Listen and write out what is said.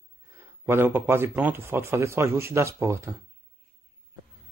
Guarda-roupa quase pronto, falta fazer só ajuste das portas.